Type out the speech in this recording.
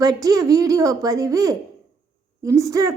பற்றிய வீடியோ பதிவு.